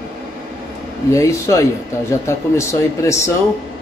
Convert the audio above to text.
E é isso aí, ó, tá? Já tá começando a impressão.